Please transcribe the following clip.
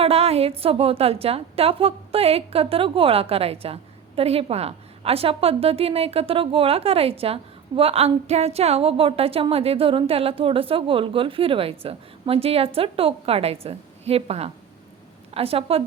कडा आहेत सभोवतालच्या त्या फक्त एकत्र गोळा करायच्या. तर हे पहा, अशा पद्धतीने एकत्र गोळा करायच्या व अंगठ्याच्या व बोटाच्या मध्ये धरून त्याला थोडंसं गोल गोल फिरवायचं, म्हणजे याचं टोक काढायचं. हे पहा, अशा पद्धतीने.